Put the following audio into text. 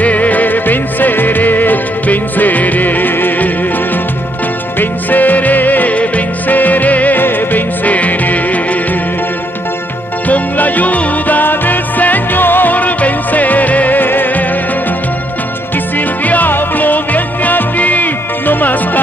Venceré, venceré. Venceré, venceré, venceré. Con la ayuda del Señor venceré. Y si el diablo viene a ti, no más.